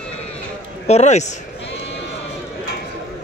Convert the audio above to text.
والرئيس.